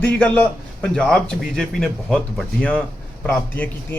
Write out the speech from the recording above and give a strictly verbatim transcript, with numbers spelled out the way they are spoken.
دی گل آ، پنجاب چ بی جے پی نے بہت وڈیاں پراپتیاں کیتیاں۔